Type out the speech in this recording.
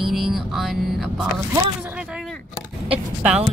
Leaning on a bottle of hand sanitizer. It's balanced.